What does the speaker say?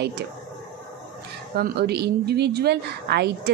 Item. അപ്പം ഒരു individual ഐറ്റ.